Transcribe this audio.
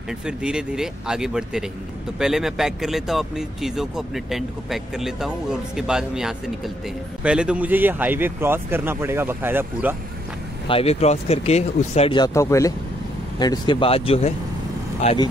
And फिर धीरे धीरे आगे बढ़ते रहेंगे। तो पहले मैं पैक कर लेता हूँ अपनी चीज़ों को, अपने टेंट को पैक कर लेता हूँ और उसके बाद हम यहाँ से निकलते हैं। पहले तो मुझे ये हाईवे क्रॉस करना पड़ेगा बाकायदा, पूरा हाईवे क्रॉस करके उस साइड जाता हूँ पहले, एंड उसके बाद जो है आगे।